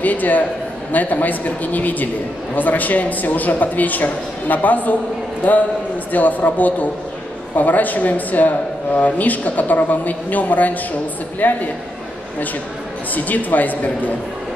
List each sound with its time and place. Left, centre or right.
0.0 s speech: left
13.1 s speech: left